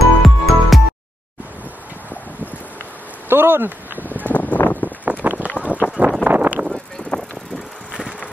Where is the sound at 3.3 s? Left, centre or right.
Right.